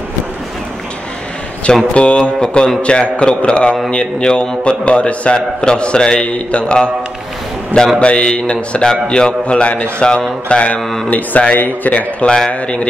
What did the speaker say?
ចំពោះព្រះគុណម្ចាស់គ្រប់ព្រះអង្គ ញាតិញោមពុទ្ធបរិស័ទប្រុសស្រីទាំងអស់ ដើម្បីនឹងស្ដាប់យកផលានិសង្សតាមនិស័យជ្រះថ្លារៀង។